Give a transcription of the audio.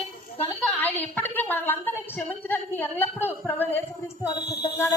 కనుక ఆయన ఎప్పటికీ మనల్ని అందరినీ క్షమించడానికి ఎల్లప్పుడూ ప్రభు యేసుక్రీస్తు వారు సిద్ధంగానే.